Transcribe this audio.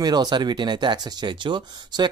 మీరు ఒకసారి వీటిని అయితే యాక్సెస్ చేయొచ్చు. సో.